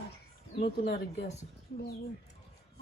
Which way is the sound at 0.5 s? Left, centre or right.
Left.